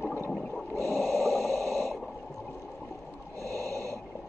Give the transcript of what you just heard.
(no speech)